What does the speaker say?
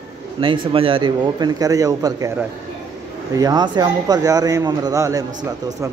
नहीं समझ आ रही वो ओपन करे या ऊपर कह रहा है। तो यहाँ से हम ऊपर जा रहे हैं इमाम रज़ा अलैहिस्सलाम।